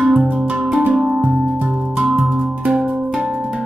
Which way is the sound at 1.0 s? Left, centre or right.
Centre.